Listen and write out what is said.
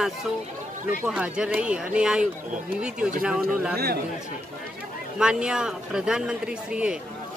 700 લોકો હાજર રહી અને આ વિવિધ યોજનાઓનો લાભ લીધેલ છે. માન્ય પ્રધાનમંત્રીશ્રીએ.